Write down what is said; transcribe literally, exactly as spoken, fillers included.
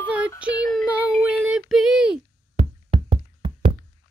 Dream or will it be?